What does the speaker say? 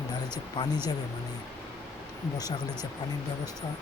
ধারে যে পানি যাবে, মানে বর্ষাকালে যে পানির ব্যবস্থা।